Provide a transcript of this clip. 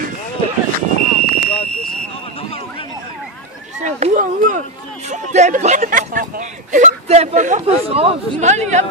Tepa. Tepa, ma so.